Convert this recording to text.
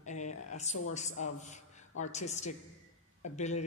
A source of artistic ability.